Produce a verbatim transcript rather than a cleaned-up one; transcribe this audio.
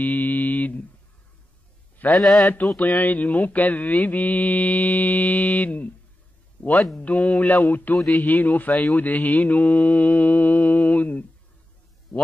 فلا تطع المكذبين. ودوا لو تدهن فيدهنون.